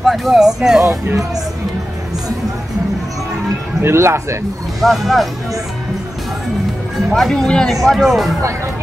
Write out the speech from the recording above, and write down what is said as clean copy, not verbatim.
42, okey. Okey. Ni last eh. Last, last. Padu punya ni, padu.